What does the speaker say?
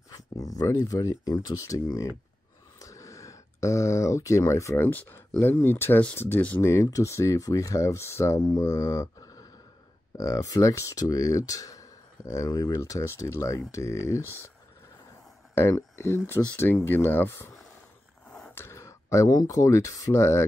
Very, very interesting nib. Okay, my friends, let me test this nib to see if we have some flex to it. And we will test it like this. And interesting enough, I won't call it flex.